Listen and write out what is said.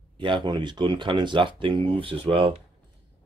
Yeah, one of his gun cannons, that thing moves as well.